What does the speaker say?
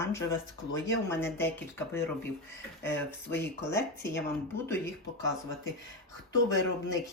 Оранжеве скло. Є у мене декілька виробів в своїй колекції, я вам буду їх показувати. Хто виробник?